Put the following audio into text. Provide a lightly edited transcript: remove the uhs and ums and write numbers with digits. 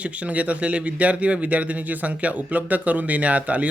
शिक्षण घेत असलेले विद्यार्थी व विद्यार्थिनीची संख्या उपलब्ध करून देण्यात आली.